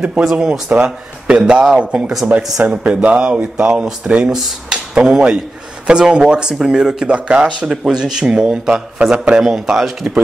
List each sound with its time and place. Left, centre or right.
0.0 s speech: centre
0.5 s speech: right; by 10.1 s centre